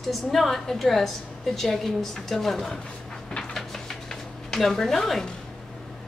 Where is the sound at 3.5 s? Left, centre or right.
Centre.